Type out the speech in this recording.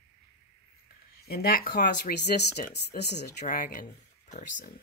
And that caused resistance. This is a dragon person.